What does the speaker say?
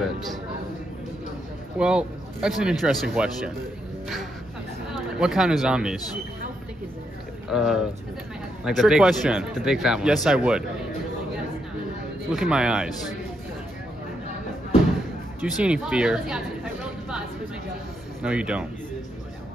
Well, that's an interesting question. What kind of zombies? Trick Like the big question. The big fat ones. Yes, I would. Look in my eyes. Do you see any fear? No, you don't.